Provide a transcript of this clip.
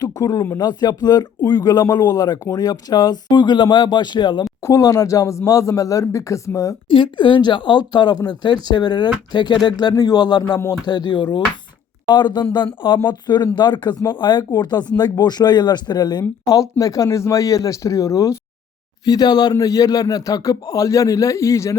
Kurulumu nasıl yapılır? Uygulamalı olarak onu yapacağız. Uygulamaya başlayalım. Kullanacağımız malzemelerin bir kısmı. İlk önce alt tarafını ters çevirerek tekerleklerini yuvalarına monte ediyoruz. Ardından amortisörün dar kısmı ayak ortasındaki boşluğa yerleştirelim. Alt mekanizmayı yerleştiriyoruz. Vidalarını yerlerine takıp alyan ile iyice.